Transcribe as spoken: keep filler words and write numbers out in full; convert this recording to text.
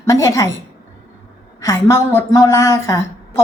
มันเฮ็ดให้ หายเมารถเมาลาค่ะเพราะ